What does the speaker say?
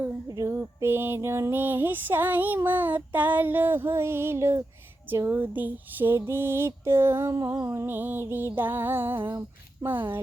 রূপের নেশায় মাতাল হইল, যদি সে দিত মনেরই দাম।